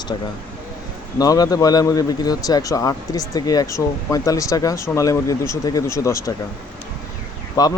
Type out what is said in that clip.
টাকা। নওগাঁতে ব্রয়লার মুরগি বিক্রি হচ্ছে 138 থেকে 145 টাকা, সোনালী মুরগি 200 থেকে 210 টাকা। পাবনা।